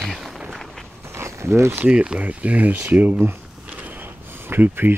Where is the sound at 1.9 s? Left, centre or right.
Right.